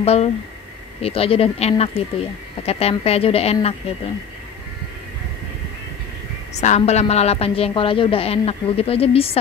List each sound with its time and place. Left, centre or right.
0.0 s a woman's voice: left
6.5 s a woman's voice: left